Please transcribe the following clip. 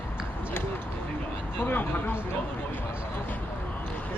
서로 형 가벼운 거.